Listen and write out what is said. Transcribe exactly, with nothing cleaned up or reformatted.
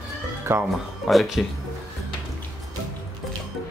Calma, olha aqui.